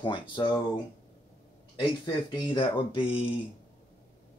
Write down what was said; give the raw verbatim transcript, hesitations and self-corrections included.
Point. So eight fifty, that would be.